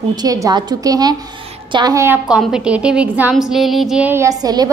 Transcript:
पूछे जा चुके हैं। चाहे आप कॉम्पिटेटिव एग्ज़ाम्स ले लीजिए या सिलेबस।